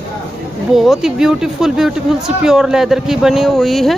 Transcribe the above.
बहुत ही beautiful beautiful सी pure leather की बनी हुई है।